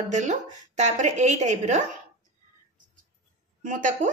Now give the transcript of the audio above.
କରିଦେଲୁ। ତାପରେ ଏଇ ଟାଇପ୍ର ମୁଁ ତାକୁ।